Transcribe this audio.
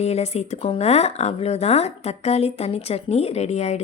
இலை சேர்த்துக்கோங்க. அவ்வளோதான், தக்காளி தண்ணி சட்னி ரெடி ஆகிடுச்சு.